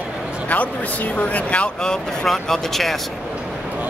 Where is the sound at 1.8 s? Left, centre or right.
Centre.